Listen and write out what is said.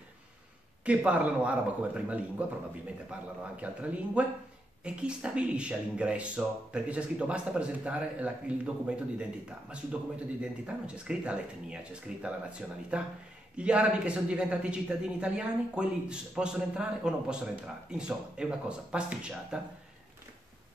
Che parlano arabo come prima lingua, probabilmente parlano anche altre lingue. E chi stabilisce all'ingresso? Perché c'è scritto basta presentare il documento di identità, ma sul documento di identità non c'è scritta l'etnia, c'è scritta la nazionalità. Gli arabi che sono diventati cittadini italiani, quelli possono entrare o non possono entrare? Insomma, è una cosa pasticciata.